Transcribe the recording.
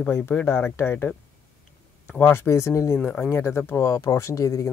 Pipe ഡയറക്റ്റായിട്ട് wash ബേസിനിൽ നിന്ന് അങ്ങേയറ്റത്തെ പ്രോഷൻ ചെയ്തിരിക്കുന്ന.